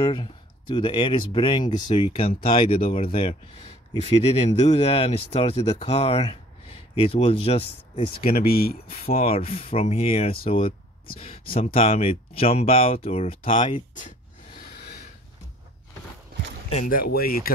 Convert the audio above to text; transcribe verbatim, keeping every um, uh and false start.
To the air spring, so you can tie it over there. If you didn't do that and started the car, it will just, it's gonna be far from here, so it sometime it jump out or tight, and that way you can.